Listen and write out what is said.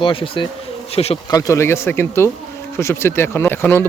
বয়স হয়েছে, শৈশবকাল চলে গেছে, কিন্তু শৈশব স্মৃতি এখনো।